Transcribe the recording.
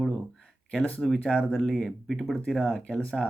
ಕೆಲಸದ ವಿಚಾರದಲ್ಲಿ ಬಿಟ್ಬಿಡ್ತೀರಾ ಕೆಲಸ.